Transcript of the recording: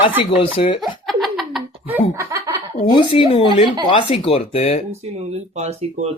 பாசி கோசு. ஊசி நூலில் பாசி கோர்த்து. ஊசி நூலில் பாசி.